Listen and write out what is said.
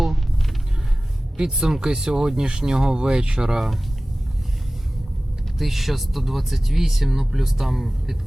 Підсумки сьогоднішнього вечора. 1128, ну плюс там під.